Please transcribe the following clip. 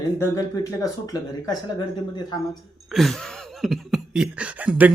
दंगल पेटले का सुटलं घरी, कशाला गर्दीमध्ये थांबायचं? दंगल.